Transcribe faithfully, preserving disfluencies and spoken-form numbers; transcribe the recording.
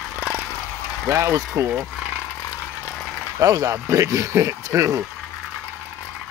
That was cool. That was a big hit too.